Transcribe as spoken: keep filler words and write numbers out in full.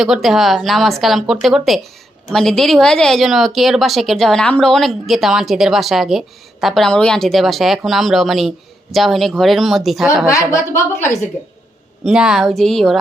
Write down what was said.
করতে হয়, নামাজ কালাম করতে করতে মানে দেরি হয়ে যায়, এই জন্য কেউ বাসায় কেউ যাওয়া হয় না। আমরা অনেক গেতাম আন্টিদের বাসায় আগে, তারপরে আমার ওই আন্টিদের বাসায়, এখন আমরাও মানে যাওয়া হয়নি, ঘরের মধ্যেই থাকা হয় সবার। না, ওই যে ই ওরা।